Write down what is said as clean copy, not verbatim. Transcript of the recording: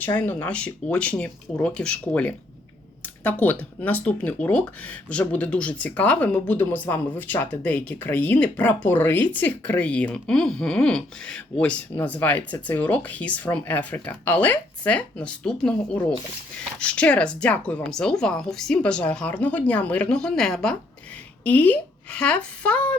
Звичайно, наші очні уроки в школі. Так от, наступний урок вже буде дуже цікавий. Ми будемо з вами вивчати деякі країни, прапори цих країн. Угу. Ось називається цей урок "He's from Africa". Але це наступного уроку. Ще раз дякую вам за увагу. Всім бажаю гарного дня, мирного неба і have fun!